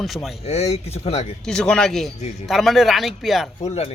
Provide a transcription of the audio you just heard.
কোন সময়? এই কিছুক্ষণ আগে। কিছুক্ষণ আগে। জি। তার মানে running pair. Full running.